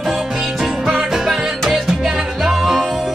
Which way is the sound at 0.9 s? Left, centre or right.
Centre.